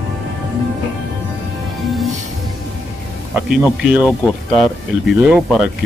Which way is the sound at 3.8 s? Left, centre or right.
Centre.